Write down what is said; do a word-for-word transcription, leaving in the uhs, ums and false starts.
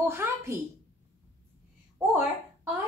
Happy. Or I.